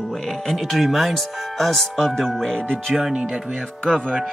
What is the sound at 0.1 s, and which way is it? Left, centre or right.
Speech, centre.